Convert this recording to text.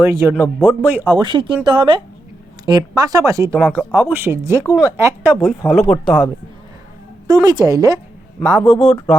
বইয়ের জন্য বোর্ড বই অবশ্যই কিনতে হবে। এর পাশাপাশি তোমাকে অবশ্যই যে কোনো একটা বই ফলো করতে হবে। তুমি চাইলে মাহবুবুর।